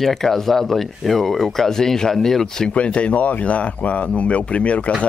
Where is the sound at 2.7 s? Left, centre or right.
Left.